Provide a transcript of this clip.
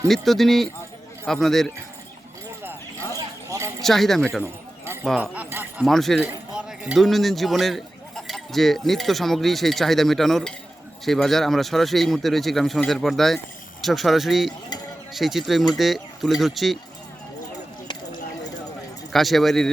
নিত্যদিনই আপনাদের চাহিদা মেটানো বা মানুষের দৈনন্দিন জীবনের যে নিত্য সামগ্রী সেই চাহিদা মেটানোর সেই বাজার। আমরা সরাসরি এই মুহূর্তে রয়েছি গ্রামীণ সমাজের পর্দায়। দর্শক, সরাসরি সেই চিত্র এই মুহূর্তে তুলে ধরছি কাশিয়াবাড়ির।